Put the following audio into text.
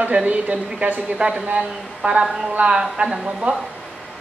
Dari identifikasi kita dengan para pengelola kandang kelompok.